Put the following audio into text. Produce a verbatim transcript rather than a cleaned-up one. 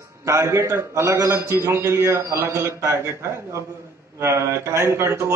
Target अलग अलग चीज़ों के लिए अलग अलग टारगेट है। अब क्राइम कंट्रोल।